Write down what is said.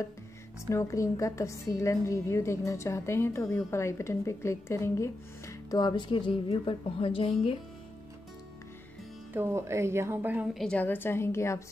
Snow cream का तफसीलन review देखना चाहते हैं तो अभी ऊपर आई बटन पे क्लिक करेंगे तो आप इसके रिव्यू पर पहुंच जाएंगे। तो यहाँ पर हम इजाज़त चाहेंगे आपसे।